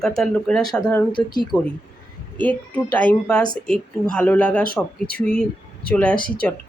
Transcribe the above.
কলকাতার লোকেরা সাধারণত কী করি? একটু টাইম পাস, একটু ভালো লাগা, সব কিছুই চলে আসি।